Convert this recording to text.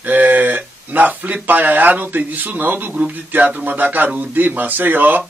Na Flipaiaiá Não Tem Disso Não, do Grupo de Teatro Mandacaru de Maceió.